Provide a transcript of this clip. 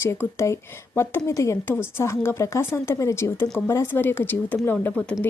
చేకూరుతాయి. మొత్తం మీద ఎంతో ఉత్సాహంగా ప్రకాశవంతమైన జీవితం కుంభరాశి వారి యొక్క జీవితంలో ఉండబోతుంది.